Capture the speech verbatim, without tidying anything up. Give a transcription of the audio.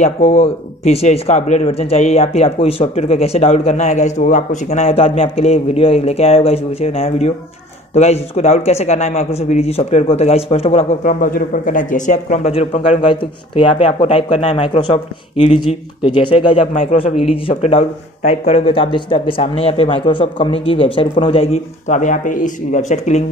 आपको फिर से इसका अपडेट वर्जन चाहिए या फिर आपको इस सॉफ्टवेयर को कैसे डाउनलोड करना है गाइस, तो वो आपको सीखना है। तो आज मैं आपके लिए वीडियो लेके आया हूँ गाइस, उसे नया वीडियो। तो गाइस इसको डाउनलोड कैसे करना है माइक्रोसॉफ्ट ईडीजी सॉफ्टवेयर को। तो guys first of all आपको Chrome browser open करना है। जैसे आप Chrome browser open करेंगे गाइस तो, तो यहाँ पे आपको टाइप करना है माइक्रोसॉफ्ट ईडीजी। तो जैसे गाइस आप Microsoft E D G software download type करोगे तो आप देख सकते हो आपके सामने यहाँ पे माइक्रोसॉफ्ट कंपनी की वेबसाइट ओपन हो जाएगी। तो आप यहाँ पे इस वेबसाइट की लिंक।